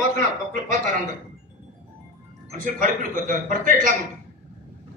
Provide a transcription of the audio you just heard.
పోతున్నారు, పక్కలు పోతారు అందరు. మనుషులు కడుపులు పడితే ఇట్లా ఉంటుంది.